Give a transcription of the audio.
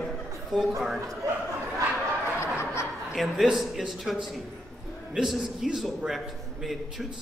Folk art. And this is Tootsie. Mrs. Gieselbrecht made